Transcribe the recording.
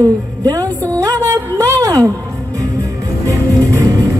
Dan selamat malam.